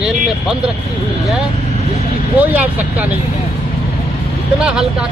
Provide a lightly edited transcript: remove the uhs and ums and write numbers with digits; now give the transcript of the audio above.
Jail में बंद रखी हुई है, जिसकी कोई आवश्यकता नहीं है। इतना हल्का।